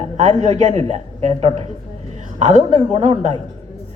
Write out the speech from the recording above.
ആരും ചോദിക്കാനില്ല, കേട്ടോട്ടെ. അതുകൊണ്ടൊരു ഗുണമുണ്ടായി.